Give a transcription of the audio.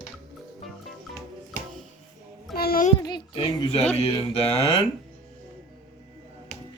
Ben onu En güzel yerinden.